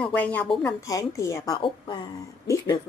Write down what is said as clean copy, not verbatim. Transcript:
Quen nhau 4-5 tháng thì bà Út biết được.